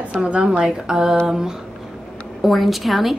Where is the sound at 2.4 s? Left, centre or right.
Centre.